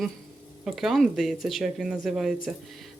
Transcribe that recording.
Океан, здається, чи як він називається.